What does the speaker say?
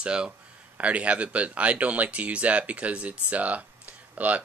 So I already have it, but I don't like to use that because it's a lot.